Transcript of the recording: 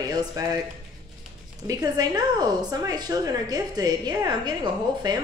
Else back. Because they know somebody's children are gifted. Yeah, I'm getting a whole family.